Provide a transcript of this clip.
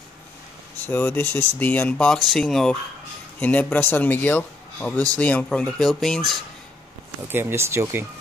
So this is the unboxing of Ginebra San Miguel. Obviously, I'm from the Philippines. Okay, I'm just joking.